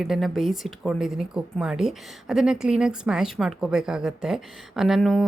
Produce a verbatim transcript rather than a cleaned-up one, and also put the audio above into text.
ಬೇಯಿಸಿಟ್ಕೊಂಡಿದ್ದೀನಿ cook ಮಾಡಿ. ಅದನ್ನು ಕ್ಲೀನಾಗಿ ಸ್ಮ್ಯಾಶ್ ಮಾಡ್ಕೋಬೇಕಾಗತ್ತೆ. ನಾನು.